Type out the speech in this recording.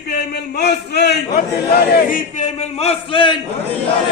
CPIML mass line, CPIML mass line.